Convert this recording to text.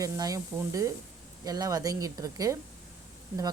வெங்காயம் பூண்டு எல்லாம் வதங்கிட்டுருக்கு. இந்த.